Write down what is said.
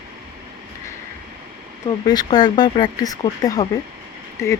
তো বেশ কয়েকবার প্র্যাকটিস করতে হবে। তো।